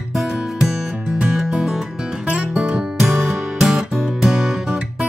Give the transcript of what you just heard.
(no speech)